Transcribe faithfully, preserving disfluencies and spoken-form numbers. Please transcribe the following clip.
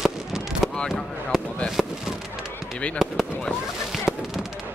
Ah, ik, ik haal het wel weg. Je weet natuurlijk nooit.